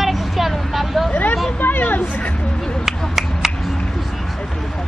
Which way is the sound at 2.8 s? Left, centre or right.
Centre.